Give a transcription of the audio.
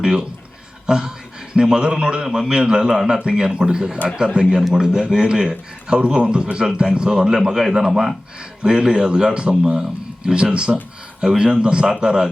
ನಿಮ್ಮ ಮದರ್ ನೋಡಿದ್ರೆ ಮಮ್ಮಿ ಅಂದ್ರೆ ಅಣ್ಣ ತಂಗಿ ಅಂದ್ಕೊಂಡಿದ್ದೆ, ಅಕ್ಕ ತಂಗಿ ಅಂದ್ಕೊಂಡಿದ್ದೆ. ರಿಯಲಿ ಅವ್ರಿಗೂ ಒಂದು ಸ್ಪೆಷಲ್ thanks. ಅಲ್ಲೇ ಮಗ ಇದ್ದಾನಮ್ಮ, really has got some visions. ಆ ವಿಷನ್ಸ್ನ ಸಾಕಾರ.